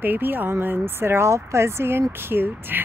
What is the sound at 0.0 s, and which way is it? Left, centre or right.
Speech, right.